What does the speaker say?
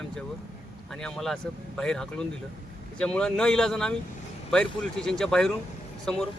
आमच्यावर आणि आम्हाला असं बाहेर हाकलून दिलं. त्याच्यामुळं न इलाजानं आम्ही बाहेर पोलीस स्टेशनच्या बाहेरून समोर.